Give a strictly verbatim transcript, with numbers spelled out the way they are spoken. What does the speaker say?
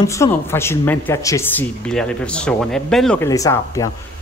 Non sono facilmente accessibili alle persone, è bello che le sappia.